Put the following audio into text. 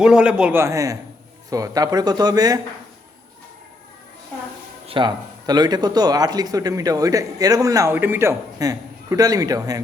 ভুল হলে বলবা। হ্যাঁ, সো তারপরে কত হবে? 7। তাহলে ওইটা কত? 8 লিখছো, ওইটা মিটাও, ওইটা এরকম না, ওইটা মিটাও। হ্যাঁ, টোটালি মিটাও। হ্যাঁ।